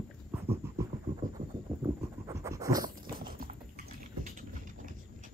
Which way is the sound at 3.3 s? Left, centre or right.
Right.